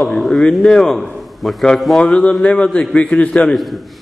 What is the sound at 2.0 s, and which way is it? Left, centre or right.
A man's voice, centre.